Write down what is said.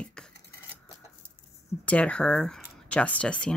did her justice, you